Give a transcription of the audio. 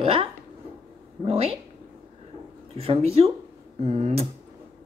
Ça va? Oui. Tu fais un bisou?